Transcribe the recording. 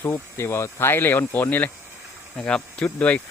ทูบที่ว่าท้ายเลวันโกนนี่เลย นะครับชุดด้วย